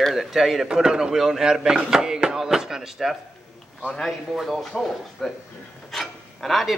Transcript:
That tell you to put on a wheel and how to make a jig and all this kind of stuff on how you bore those holes. And I did.